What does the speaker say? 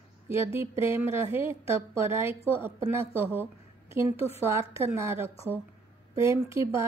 यदि प्रेम रहे तब पराई को अपना कहो, किंतु स्वार्थ ना रखो। प्रेम की बात।